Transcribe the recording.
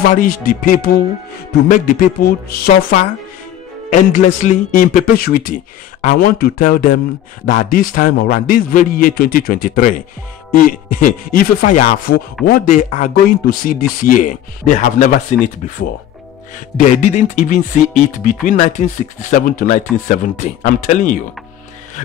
Impoverish the people, to make the people suffer endlessly in perpetuity. I want to tell them that this time around, this very year 2023, if what they are going to see this year, they have never seen it before. They didn't even see it between 1967 to 1970. I'm telling you.